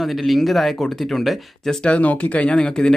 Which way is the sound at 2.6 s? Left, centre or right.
Left.